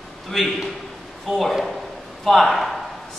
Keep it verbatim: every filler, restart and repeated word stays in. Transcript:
Three, four, five.